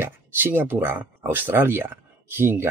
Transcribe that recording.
Singapura, Australia, hingga